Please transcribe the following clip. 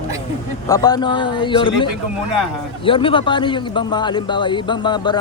Paano, Yorme? Silipin ko muna ha. Yorme, paano yung ibang mga, halimbawa, yung ibang mga